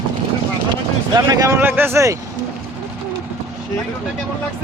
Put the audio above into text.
আপনার কেমন লাগতেছে? কেমন লাগছে?